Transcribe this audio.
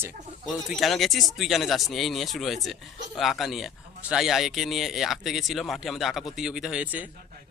ও তুই কেন গেছিস, তুই কেন যাসনি, এই নিয়ে শুরু হয়েছে আঁকা নিয়ে। শ্রাই এঁকে নিয়ে আঁকতে গেছিলো মাঠে, আমাদের আঁকা প্রতিযোগিতা হয়েছে।